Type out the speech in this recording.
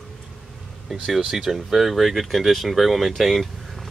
You can see those seats are in very, very good condition, very well maintained.